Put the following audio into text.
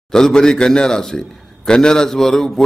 తదుపరి కన్యారాశి. కన్యారాశి వారు.